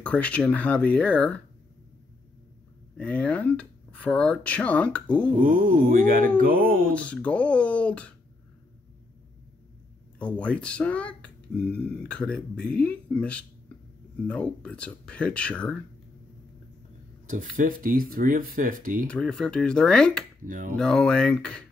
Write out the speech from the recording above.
Cristian Javier. And for our chunk, ooh, we got a gold. It's gold. A White Sox? Could it be? Nope, it's a pitcher. It's a 50, 3 of 50. 3 of 50. Is there ink? No. No ink.